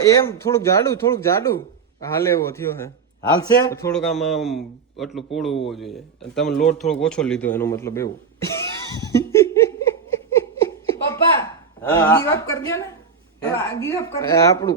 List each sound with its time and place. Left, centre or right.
0.1 s a man's voice: centre
9.0 s giggle: centre
11.9 s speech: centre